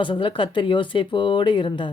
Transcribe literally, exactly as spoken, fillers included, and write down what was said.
வசனத்தில் கர்த்தர் யோசேப்போடு இருந்தார்.